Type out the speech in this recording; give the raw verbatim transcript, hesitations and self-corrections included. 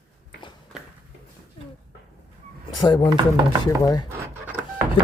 साहेबांचं नशीब आहे.